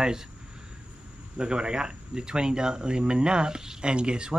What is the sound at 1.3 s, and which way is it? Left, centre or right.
Speech, right.